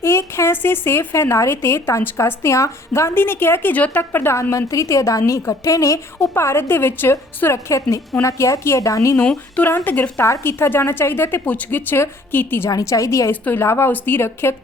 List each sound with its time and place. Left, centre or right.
0.0 s a woman's voice: left
9.2 s speech: centre
9.6 s a woman's voice: left
10.4 s speech: left
11.4 s a woman's voice: left
12.8 s a woman's voice: left
13.3 s speech: left